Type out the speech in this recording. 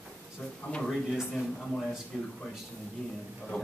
So I'm gonna read this, then I'm gonna ask you the question again. Okay.